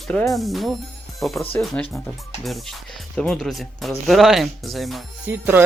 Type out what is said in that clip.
Citroen, ну, попросив, значить, треба виручити. Тому, друзі, розбираємо, займаємо. Citroen.